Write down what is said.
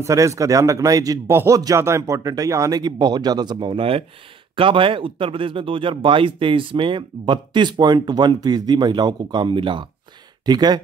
Answer है, इसका ध्यान रखना, ये चीज बहुत ज्यादा इंपॉर्टेंट है, ये आने की बहुत ज्यादा संभावना है। कब है? उत्तर प्रदेश में 2022-23 में 32.1% महिलाओं को काम मिला, ठीक है।